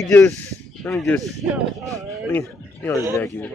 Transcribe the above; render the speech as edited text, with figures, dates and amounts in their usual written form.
Let me just.